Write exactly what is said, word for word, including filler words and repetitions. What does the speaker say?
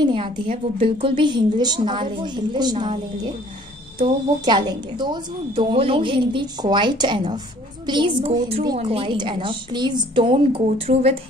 नहीं आती है, वो बिल्कुल भी इंग्लिश ना लें, बिल्कुल ना लेंगे तो वो क्या लेंगे? Those who don't know Hindi quite enough, please go through quite enough. Please don't go through with.